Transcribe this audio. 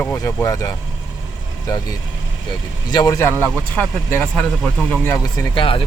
저 뭐야 저기 잊어버리지 않으려고 차 앞에 내가 산에서 벌통 정리하고 있으니까 아주.